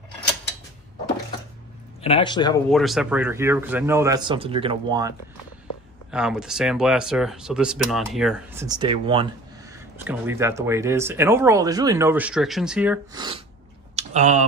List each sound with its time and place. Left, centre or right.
2.0 s speech: centre
2.7 s speech: centre
6.1 s speech: centre
13.9 s a sound: centre